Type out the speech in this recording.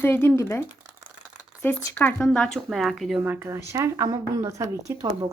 Söylediğim gibi ses çıkartanı daha çok merak ediyorum arkadaşlar. Ama bunu da tabii ki Toybox.